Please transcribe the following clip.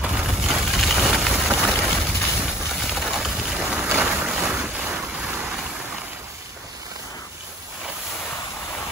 (no speech)